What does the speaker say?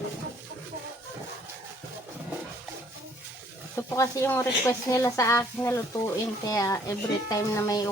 Ito po kasi yung request nila sa akin na lutuin. Kaya every time na may